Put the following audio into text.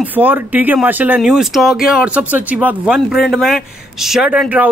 4, ठीक है, माशाल्लाह न्यू स्टॉक है। और सबसे अच्छी बात वन प्रिंट में शर्ट एंड।